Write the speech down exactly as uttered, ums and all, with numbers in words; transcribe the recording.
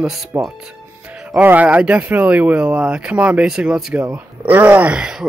The spot. Alright, I definitely will. Uh, come on, Basic, let's go. Ugh.